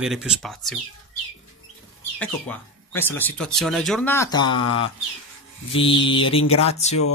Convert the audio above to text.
Avere più spazio. Ecco qua, questa è la situazione aggiornata. Vi ringrazio.